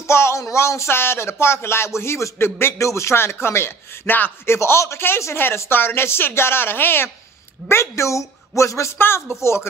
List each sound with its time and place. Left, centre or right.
0.0 s speech: left
2.8 s speech: left
4.5 s a woman's voice: left
8.9 s speech: left